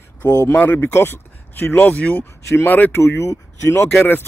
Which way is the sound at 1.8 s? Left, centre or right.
Left.